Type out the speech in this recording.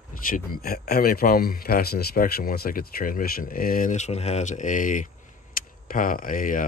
It shouldn't have any problem passing inspection once I get the transmission. And this one has a